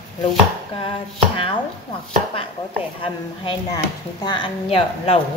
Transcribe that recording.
Nấu cháo hoặc các bạn có thể hầm hay là chúng ta ăn nhợ lẩu.